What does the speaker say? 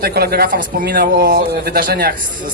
Tutaj kolega Rafał wspominał o wydarzeniach z